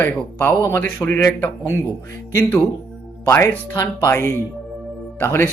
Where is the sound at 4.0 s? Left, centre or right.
Left.